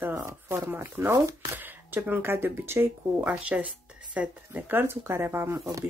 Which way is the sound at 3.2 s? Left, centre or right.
Right.